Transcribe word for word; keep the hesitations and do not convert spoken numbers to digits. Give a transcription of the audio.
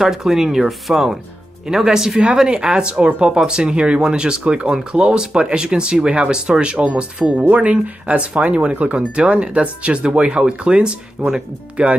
Start cleaning your phone. You know guys, if you have any ads or pop-ups in here, you wanna just click on close, but as you can see, we have a storage almost full warning. That's fine. You wanna click on done. That's just the way how it cleans. You wanna uh,